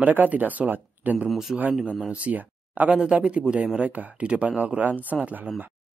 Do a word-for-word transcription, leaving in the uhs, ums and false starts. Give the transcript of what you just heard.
Mereka tidak sholat dan bermusuhan dengan manusia. Akan tetapi tipu daya mereka di depan Al-Quran sangatlah lemah.